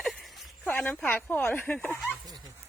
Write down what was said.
เขาเอาน้ำผาคอ